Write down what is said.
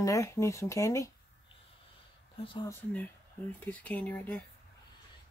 In there, you need some candy? That's all that's in there. There's a piece of candy right there.